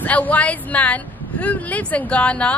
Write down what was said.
A wise man who lives in Ghana.